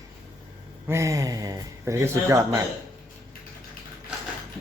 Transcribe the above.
แม่เป็นอะไรที่สุดยอดมาก